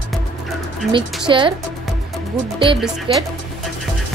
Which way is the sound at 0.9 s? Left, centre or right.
Centre.